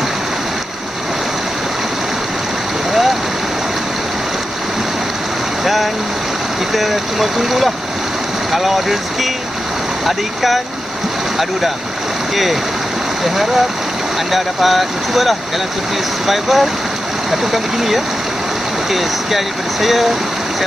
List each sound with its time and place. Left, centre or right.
6.7 s speech: centre
14.3 s speech: centre
17.7 s speech: centre